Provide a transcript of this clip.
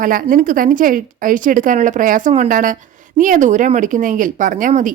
നിനക്ക് തനിച്ച് അഴിച്ചെടുക്കാനുള്ള പ്രയാസം കൊണ്ടാണ് നീ അത് ഊരാൻ മടിക്കുന്നതെങ്കിൽ പറഞ്ഞാൽ മതി.